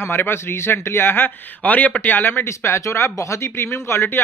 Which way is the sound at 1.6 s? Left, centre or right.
Left.